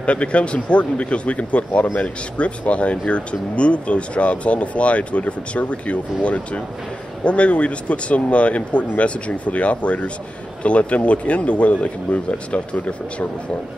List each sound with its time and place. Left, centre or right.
0.0 s speech: left